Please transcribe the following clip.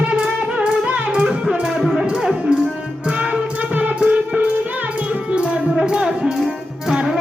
বাবুরা মিষ্টি মধুর হাসি, কলকাতার বিটিরা মিষ্টি মধুর হাসি।